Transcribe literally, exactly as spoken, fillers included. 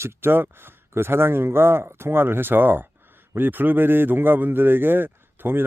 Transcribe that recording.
직접 그 사장님과 통화를 해서 우리 블루베리 농가분들에게 도움이.